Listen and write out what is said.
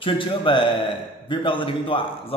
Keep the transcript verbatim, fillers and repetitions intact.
Chuyên chữa về viêm đau dây thần kinh tọa.